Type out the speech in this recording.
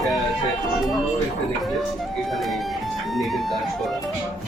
এটা আছে একটা সুন্দর একটা নেকলেস, এখানে নেটের কাজ করা।